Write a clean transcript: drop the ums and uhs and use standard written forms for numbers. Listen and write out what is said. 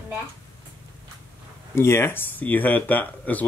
Yes, you heard that as